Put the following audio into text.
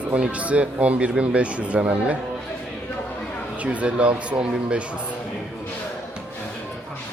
12'si 11.500 renminbi. 256'sı 10.500.